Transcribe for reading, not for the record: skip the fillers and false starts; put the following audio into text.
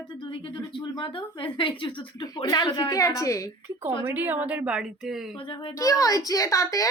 দুদিকে দুটো চুল বাঁধো, এই জুতো দুটো পরে সোজা লাল ফিতে হয়ে দাঁড়াও। আছে। কি কমেডি আমাদের বাড়িতে। সোজা হয়ে কি হয়েছে তাতে?